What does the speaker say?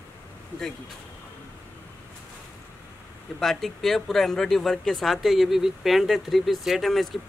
देखिए ये बाटिक पे है, पूरा एम्ब्रॉयडरी वर्क के साथ है। ये भी विद पैंट है, 3 पीस सेट है। मैं इसकी